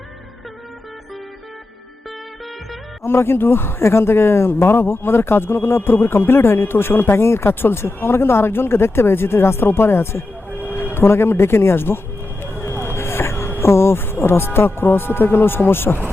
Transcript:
আমরা কিন্তু এখান থেকে বাড়াবো। আমাদের কাজগুলো কোনো পুরোপুরি কমপ্লিট হয়নি, তো সেখানে প্যাকিংয়ের কাজ চলছে। আমরা কিন্তু আরেকজনকে দেখতে পেয়েছি, তিনি রাস্তার ওপারে আছে, তো ওনাকে আমি ডেকে নিয়ে আসবো। ও রাস্তা ক্রস হতে গেলেও সমস্যা।